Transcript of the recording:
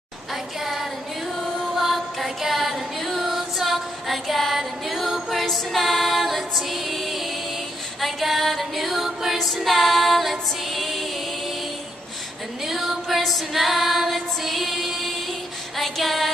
I got a new walk, I got a new talk, I got a new personality. I got a new personality. A new personality. I got.